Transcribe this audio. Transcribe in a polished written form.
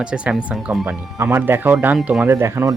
হচ্ছে Samsung company. আমার দেখাও ডান, তোমাদের দেখানো।